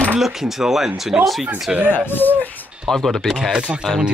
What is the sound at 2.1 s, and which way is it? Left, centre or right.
Speech, left.